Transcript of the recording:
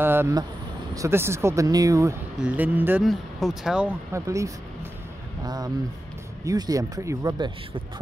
So this is called the New Lyndon Hotel, I believe. Usually I'm pretty rubbish with